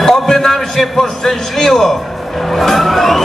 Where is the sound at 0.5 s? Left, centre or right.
Centre.